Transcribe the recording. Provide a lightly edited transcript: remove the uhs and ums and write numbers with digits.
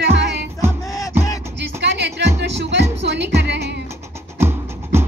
रहा है, जिसका नेतृत्व शुभम सोनी कर रहे हैं।